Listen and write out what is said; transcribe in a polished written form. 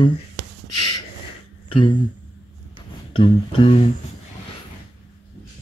Doom, doom, doom.